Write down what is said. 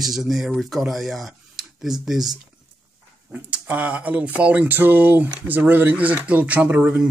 In there we've got a there's a little folding tool, there's a riveting, there's a little trumpeter riveting.